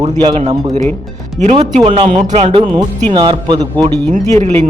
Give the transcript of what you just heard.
உறுதியாக நம்புகிறேன். 21ஆம் நூற்றாண்டு 140 கோடி இந்தியர்களின்.